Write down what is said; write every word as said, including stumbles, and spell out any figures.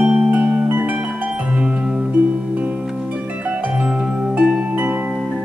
(no speech)